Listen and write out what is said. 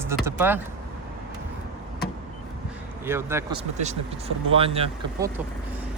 ДТП. Є одне косметичне підфарбування капоту.